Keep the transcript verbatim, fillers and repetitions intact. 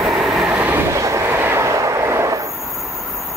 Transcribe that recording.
(no speech)